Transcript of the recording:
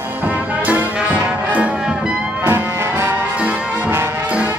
(no speech)